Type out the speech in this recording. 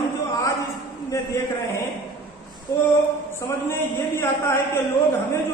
जो आज इसमें देख रहे हैं तो समझ में ये भी आता है कि लोग हमें जो।